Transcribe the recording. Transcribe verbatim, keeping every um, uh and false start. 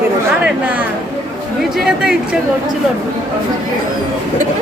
আরে না, বিচে যেতে ইচ্ছে করছিল না।